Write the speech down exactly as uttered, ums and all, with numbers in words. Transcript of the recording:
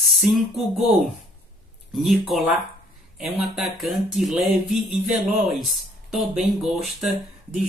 Cinco gols. Nicolas é um atacante leve e veloz. Também gosta de